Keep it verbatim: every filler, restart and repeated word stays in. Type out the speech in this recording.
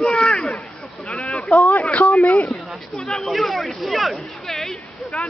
Alright, calm it.